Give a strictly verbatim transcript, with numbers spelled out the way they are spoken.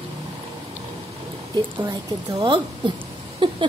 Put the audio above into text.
Eat like a dog.